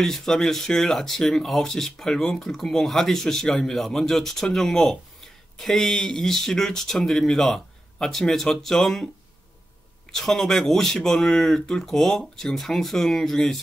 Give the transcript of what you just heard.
23일 수요일 아침 9시 18분 불끈봉 핫이슈 시간입니다. 먼저 추천 종목 KEC를 추천드립니다. 아침에 저점 1550원을 뚫고 지금 상승 중에 있습니다.